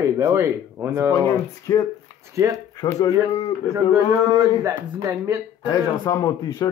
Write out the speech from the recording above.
Ben oui. On a pogné un petit kit. Petit kit. Chocolat, chocolat, de la dynamite. Hey, j'en sors mon t-shirt.